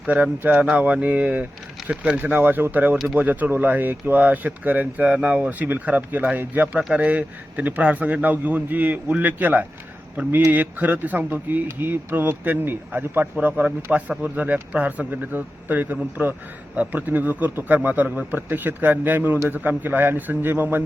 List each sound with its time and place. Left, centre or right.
0.1 s speech: right
1.8 s a sound: centre
2.1 s speech: right